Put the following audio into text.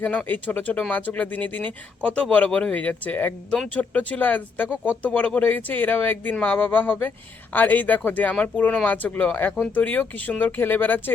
নাও এই ছোট ছোট মাছগুলো দিনে দিনে কত বড় বড় হয়ে যাচ্ছে। একদম ছোট্ট ছিল, আর দেখো কত বড় বড় হয়ে গেছে। এরাও একদিন মা বাবা হবে। আর এই দেখো যে আমার পুরনো মাছগুলো এখন তরিও কি সুন্দর খেলে বেড়াচ্ছে।